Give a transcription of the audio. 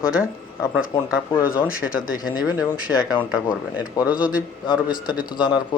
করে আপনার কোনটা প্রয়োজন সেটা দেখে নেবেন এবং সেই অ্যাকাউন্টটা করবেন। এরপরেও যদি আরও বিস্তারিত জানার।